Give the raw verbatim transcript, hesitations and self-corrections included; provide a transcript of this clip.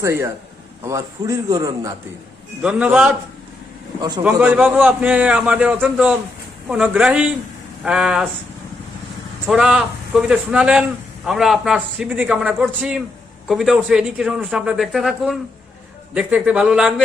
চাইয়ার আমার ফুড়ির গরর নাতিন। ধন্যবাদ। অসংখ্য পঙ্কজ বাবু, আপনি আমাদের অত্যন্ত মনোগ্রাহী আহ, ছড়া কবিতা শোনালেন। আমরা আপনার শ্রীবৃদ্ধি কামনা করছি। কবিতা উৎসব এডুকেশন অনুষ্ঠান আপনারা দেখতে থাকুন, দেখতে দেখতে ভালো লাগবে।